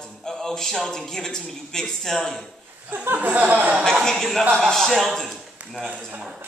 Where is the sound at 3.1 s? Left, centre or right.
Right.